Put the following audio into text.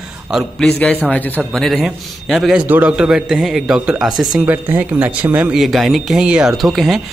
और please guys हमारे साथ बने रहें। यहाँ पे गाइस दो डॉक्टर बैठते हैं, एक डॉक्टर आशीष सिंह बैठते हैं, एक मीनाक्षी मैम, ये गायनिक के हैं, ये आर्थो के हैं।